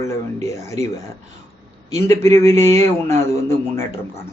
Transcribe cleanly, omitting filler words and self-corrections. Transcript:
வேண்டிய அறிவை இந்த பிரிவிலேயே உன்னை அது வந்து முன்னேற்றம் காண.